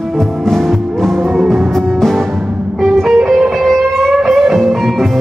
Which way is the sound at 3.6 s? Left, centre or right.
Centre.